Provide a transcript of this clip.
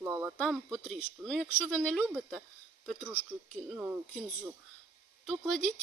Клала там потрішку. Ну, якщо ви не любите петрушку, ну, кінзу, то кладіть.